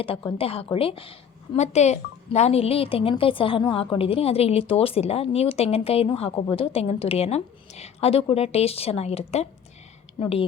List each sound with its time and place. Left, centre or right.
0.0 s a woman's voice: left